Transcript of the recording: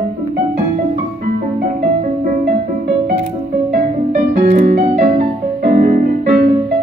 (no speech)